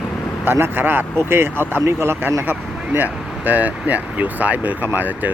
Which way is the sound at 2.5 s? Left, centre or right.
Right.